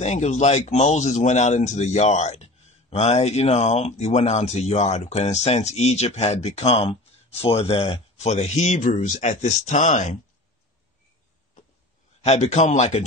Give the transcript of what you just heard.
Think it was like Moses went out into the yard, right? You know, he went out into the yard because in a sense Egypt had become for the Hebrews at this time had become like a